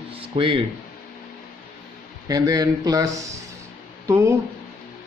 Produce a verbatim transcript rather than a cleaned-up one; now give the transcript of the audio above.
squared. And then plus two.